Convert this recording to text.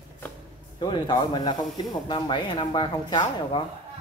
Số điện thoại mình là 0915725306 nha bà con.